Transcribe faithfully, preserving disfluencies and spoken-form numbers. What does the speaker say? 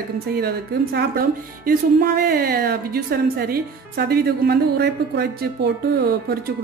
செய்கிறதுக்கும் சாப்பிடும். இது சும்மாவே விஜுசனும் சரி சதவீதக்கும் வந்து உரைப்பு குறைச்சி போட்டு பொரிச்சு.